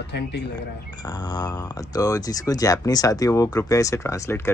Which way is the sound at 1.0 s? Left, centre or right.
Centre.